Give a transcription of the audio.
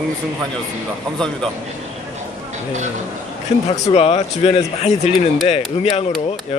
정승환이었습니다. 감사합니다. 네, 큰 박수가 주변에서 많이 들리는데 음향으로.